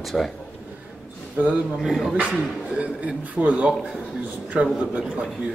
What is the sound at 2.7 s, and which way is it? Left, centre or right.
Speech, right.